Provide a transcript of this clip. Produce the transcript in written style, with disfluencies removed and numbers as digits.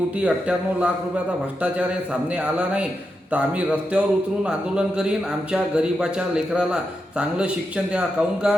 कोटी 98 लाख रुपयाचा भ्रष्टाचार हे सामने आला नाही तर आम्ही रस्त्यावर उतरून आंदोलन करीन. आमच्या गरिबाच्या लेकराला चांगलं शिक्षण द्या. काहून का?